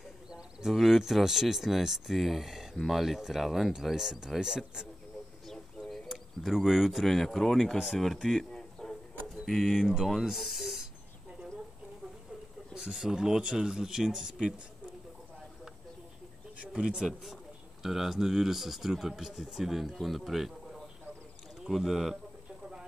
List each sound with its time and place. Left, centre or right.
0.3 s speech: centre
5.5 s a sound: centre
6.0 s speech: centre
7.1 s speech: centre
7.7 s speech: centre
8.0 s a sound: centre
9.5 s speech: centre
10.2 s a sound: centre
12.7 s speech: centre
16.7 s speech: centre
17.8 s speech: centre